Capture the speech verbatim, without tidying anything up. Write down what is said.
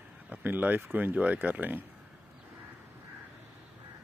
अपनी लाइफ को एंजॉय कर रहे हैं।